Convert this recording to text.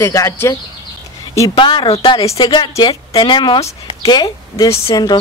Gadget. Y para rotar este gadget tenemos que desenroscar.